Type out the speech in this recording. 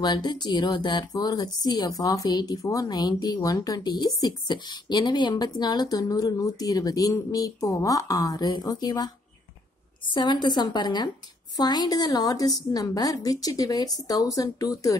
To 0. Therefore HCF of 84, 90, 120 is 6. எனவே 84, 90, 120இன் மீப்போவா 6. ஓகேவா? Seventh some பாருங்க. Find the largest number which divides 1230.